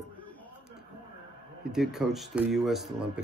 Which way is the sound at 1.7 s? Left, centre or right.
Centre.